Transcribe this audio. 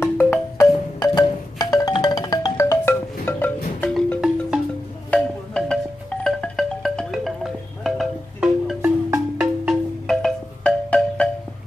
(no speech)